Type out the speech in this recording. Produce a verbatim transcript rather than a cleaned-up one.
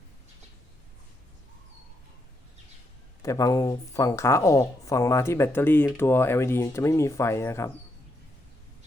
แต่ฝั่งฝั่งขาออกฝั่งมาที่แบตเตอรี่ตัว แอล อี ดี จะไม่มีไฟนะครับ